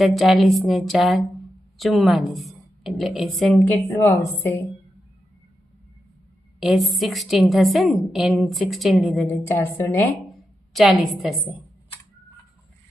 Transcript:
40 ને 4 44, એટલે એસએન કેટલું આવશે? એસ 16 થશે ને? એન 16 લીધે એટલે 440 થશે.